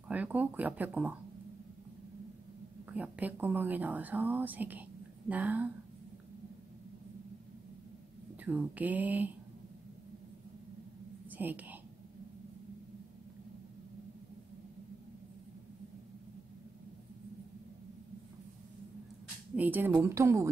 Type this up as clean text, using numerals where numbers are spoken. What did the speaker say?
걸고 그 옆에 구멍, 그 옆에 구멍에 넣어서 3개, 하나, 2개, 3개. 네, 이제는 몸통 부분.